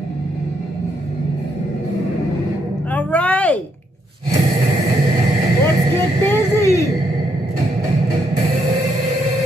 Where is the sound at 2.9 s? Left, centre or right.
Centre.